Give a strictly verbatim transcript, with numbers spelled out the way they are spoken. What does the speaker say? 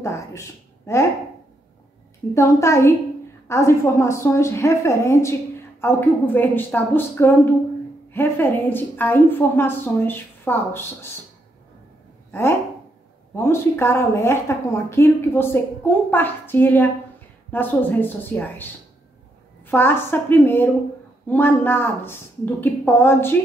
Né? Então tá aí as informações referente ao que o governo está buscando, referente a informações falsas, né? Vamos ficar alerta com aquilo que você compartilha nas suas redes sociais. Faça primeiro uma análise do que pode.